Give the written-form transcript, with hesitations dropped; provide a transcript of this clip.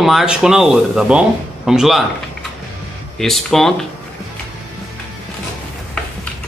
Automático na outra, tá bom? Vamos lá. Esse ponto.